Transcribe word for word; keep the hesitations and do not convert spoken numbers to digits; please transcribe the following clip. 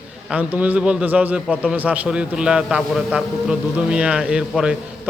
এখন তুমি যদি বলতে চাও যে প্রথমে স্যার শরীয়তুল্লাহ, তারপরে তার পুত্র দুদু মিয়া, এরপরে।